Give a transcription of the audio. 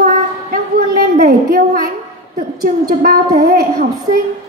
Hoa đang vươn lên đầy kiêu hãnh, tượng trưng cho bao thế hệ học sinh.